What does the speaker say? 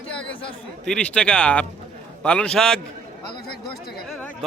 30 টাকা। পালং শাক? 10 টাকা।